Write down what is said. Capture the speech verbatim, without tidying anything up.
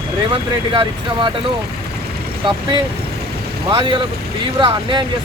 రేవంత్ రెడ్డి గారు ఇచ్చిన మాటను తప్పి మాదిగలకు తీవ్ర అన్యాయం చేస్తున్నారు.